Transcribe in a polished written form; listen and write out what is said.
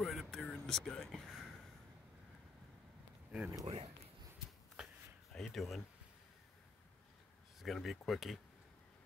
Right up there in the sky. Anyway, how you doing? This is gonna be a quickie.